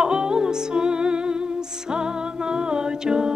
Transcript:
Olsun sana.